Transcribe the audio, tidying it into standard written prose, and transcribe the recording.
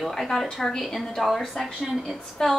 I got at Target in the dollar section. It's felt.